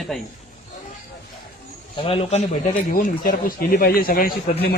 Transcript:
ताई. सगळ्या लोकांनी बैठका घेऊन विचारपूस केली पाहिजे सगळ्यांशी तज्ज्ञ.